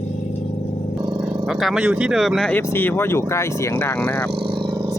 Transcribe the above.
เรากลับมาอยู่ที่เดิมนะ FC เพราะอยู่ใกล้เสียงดังนะครับ